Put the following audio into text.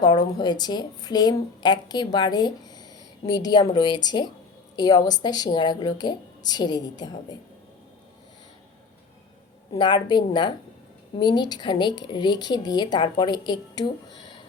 গরম হয়েছে, ফ্লেম একেবারে মিডিয়াম রয়েছে। এই অবস্থায় সিঙ্গারাগুলোকে ছেড়ে দিতে হবে। নাড়বেন না, মিনিট খানেক রেখে দিয়ে তারপরে একটু।